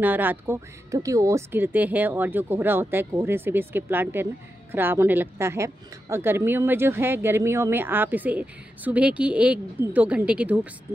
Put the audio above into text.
ना रात को, क्योंकि ओस गिरते हैं और जो कोहरा होता है, कोहरे से भी इसके प्लांट है ना ख़राब होने लगता है। और गर्मियों में जो है, गर्मियों में आप इसे सुबह की 1-2 घंटे की धूप।